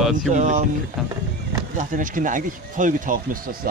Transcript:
Als Jugendliche gekannt. Sagte, Mensch, Kinder, eigentlich vollgetaucht müsste das sein.